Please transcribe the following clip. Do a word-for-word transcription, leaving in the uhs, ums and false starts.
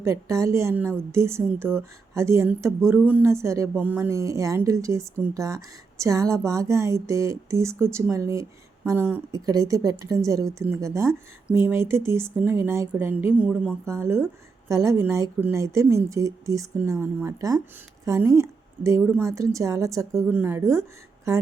పెట్టాలి అన్న ఉద్దేశంతో అది ఎంత బరువున్నా సరే బొమ్మని హ్యాండిల్ చేసుకుంటా చాలా బాగా అయితే తీసుకొచ్చి మళ్ళీ మనం ఇక్కడైతే పెట్టడం జరుగుతుంది కదా. మేమైతే తీసుకున్న వినాయకుడు అండి, మూడు ముఖాలు కల వినాయకుడిని అయితే మేము తీసుకున్నాం అనమాట. కానీ దేవుడు మాత్రం చాలా చక్కగా ఉన్నాడు. కానీ.